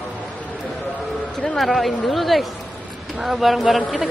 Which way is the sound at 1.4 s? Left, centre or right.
Centre.